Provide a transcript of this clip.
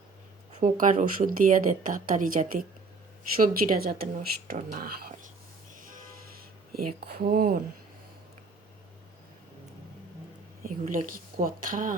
পোকার ওষুধ দিয়ে দেয় তাড়াতাড়ি, যাতে সবজিটা যাতে নষ্ট না হয়। এখন এগুলা কি কথা?